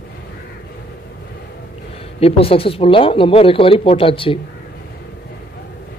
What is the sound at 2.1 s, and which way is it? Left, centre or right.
Speech, left.